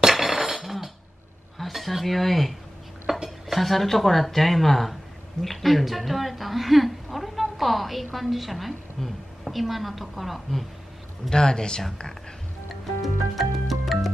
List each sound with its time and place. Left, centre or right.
0.1 s a sound: centre
1.6 s speech: centre
3.1 s a sound: centre
3.4 s a woman's voice: centre
11.2 s speech: centre
13.4 s music: centre